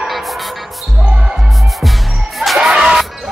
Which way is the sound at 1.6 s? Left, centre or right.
Centre.